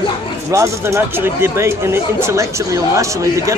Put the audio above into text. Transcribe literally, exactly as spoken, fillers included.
Rather than actually debating it intellectually and rationally, they get